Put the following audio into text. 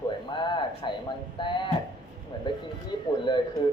สวยมาก ไขมันแทรก เหมือนไปกินที่ญี่ปุ่นเลยคือ